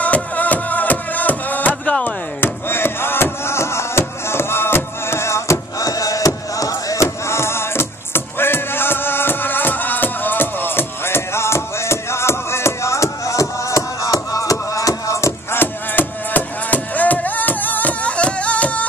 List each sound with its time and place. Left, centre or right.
0.0 s music: left
2.0 s chop: left
5.8 s a sound: left
7.2 s music: left
15.6 s music: left